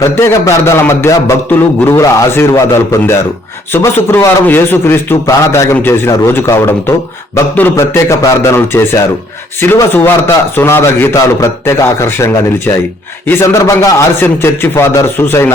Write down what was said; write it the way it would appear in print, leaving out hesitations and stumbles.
ప్రత్యేక ప్రార్థనల మధ్య భక్తులు గురువుల ఆశీర్వాదాలు పొందారు. శుభ శుక్రవారం యేసుక్రీస్తు ప్రాణత్యాగం చేసిన రోజు కావడంతో భక్తులు ప్రత్యేక ప్రార్థనలు చేశారు. శిలువ సువార్త సునాద గీతాలు ప్రత్యేక ఆకర్షణగా నిలిచాయి. ఈ సందర్భంగా RCM church father సూసైన.